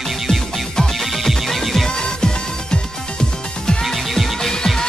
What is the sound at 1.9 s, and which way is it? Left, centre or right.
Music, centre.